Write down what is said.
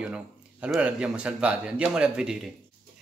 Allora le abbiamo salvate, andiamole a vedere.